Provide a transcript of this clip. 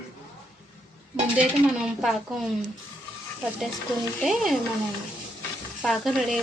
ముందైతే మనం పాకం పట్టేసుకుంటే మనం పాకం రెడీ.